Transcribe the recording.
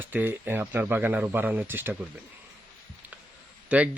আস্তে আপনার বাগান আরও বাড়ানোর চেষ্টা করবেন। তো।